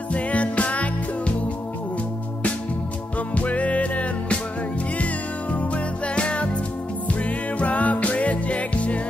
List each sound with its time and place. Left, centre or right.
0.1 s music: left
3.3 s music: left